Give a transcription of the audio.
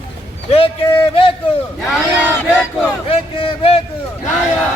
ಬೇಕೇ ಬೇಕು, ನ್ಯಾಯ ಬೇಕು, ಬೇಕೇ ಬೇಕು.